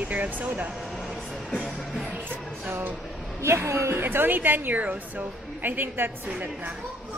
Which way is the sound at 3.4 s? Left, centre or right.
Right.